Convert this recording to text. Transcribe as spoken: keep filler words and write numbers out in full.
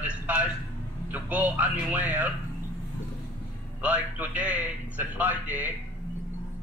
Dispatched to go anywhere. Like today, it's a Friday.